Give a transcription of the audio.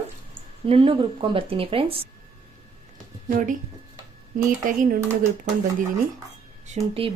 ನುಣ್ಣಗೆ ರುಬ್ಕೊಂಬರ್ತೀನಿ ಫ್ರೆಂಡ್ಸ್. ನೋಡಿ, ನೀಟಾಗಿ ನುಣ್ಣಗೆ ರುಬ್ಕೊಂಡು ಬಂದಿದ್ದೀನಿ. ಶುಂಠಿ.